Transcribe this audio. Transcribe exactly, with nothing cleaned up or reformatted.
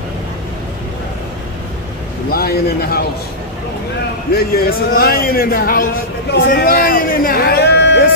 The lion in the house. Yeah, yeah, it's a lion in the house. It's a lion in the house. It's